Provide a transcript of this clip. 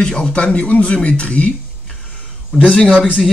Auch dann die Unsymmetrie. Und deswegen habe ich sie hier.